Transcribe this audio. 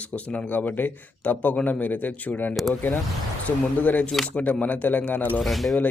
తీసుకొస్తున్నాను కాబట్టి తప్పకుండా మీరైతే చూడండి, ఓకేనా? సో ముందుగానే చూసుకుంటే మన తెలంగాణలో రెండు వేల